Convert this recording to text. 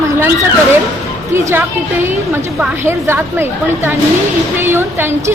महिलांचं करेल की ज्या कुठेही म्हणजे बाहेर जात नाही, पण त्यांनी इथे येऊन त्यांची.